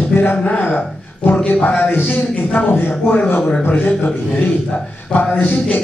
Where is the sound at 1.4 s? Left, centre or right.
Left.